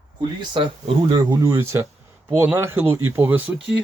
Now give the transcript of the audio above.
Куліса, руль регулюється по нахилу і по висоті.